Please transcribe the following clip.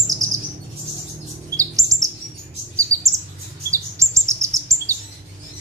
(no speech)